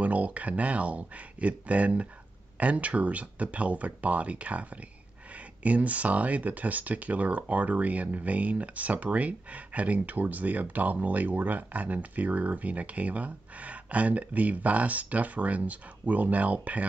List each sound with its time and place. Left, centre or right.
0.0 s speech: right